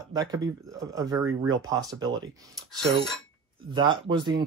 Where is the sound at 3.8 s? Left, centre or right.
Centre.